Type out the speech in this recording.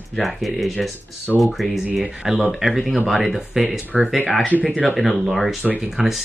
Jacket is just so crazy. I love everything about it. The fit is perfect. I actually picked it up in a large so it can kind of